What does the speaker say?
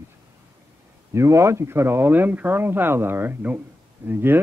You watch and cut all them kernels out of there. Don't get.